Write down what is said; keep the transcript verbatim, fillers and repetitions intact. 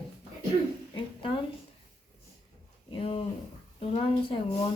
일단 이 노란색 원.